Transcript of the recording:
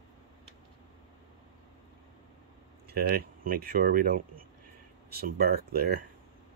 Okay, make sure we don't some bark there.